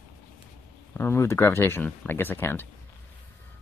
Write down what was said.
I'll remove the gravitation. I guess I can't.